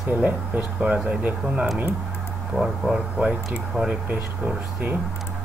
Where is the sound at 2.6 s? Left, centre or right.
Centre.